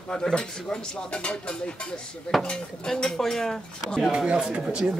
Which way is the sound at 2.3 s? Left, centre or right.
Centre.